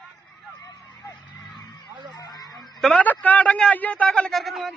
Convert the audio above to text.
तुम्हारा तो काटेंगे आइए ताकल करके तुम्हारी।